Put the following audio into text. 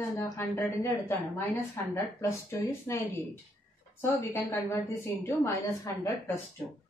എന്താ? ഹൺഡ്രഡിന്റെ അടുത്താണ്. -100 plus 2 is 98. So we can convert this into -100 plus 2.